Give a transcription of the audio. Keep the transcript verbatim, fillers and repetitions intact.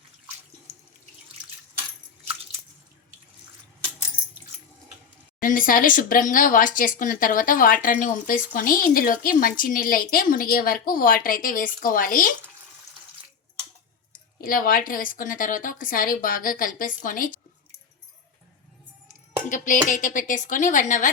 రెండుసార్లు శుభ్రంగా వాష్ చేసుకున్న తర్వాత వాటర్ అన్ని వంపేసుకొని ఇందులోకి మంచినీళ్ళు అయితే మునిగే వరకు వాటర్ అయితే వేసుకోవాలి. ఇలా వాటర్ వేసుకున్న తర్వాత ఒకసారి బాగా కలిపేసుకొని ఇంకా ప్లేట్ అయితే పెట్టేసుకొని వన్ అవర్.